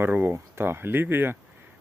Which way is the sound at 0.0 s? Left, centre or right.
Right.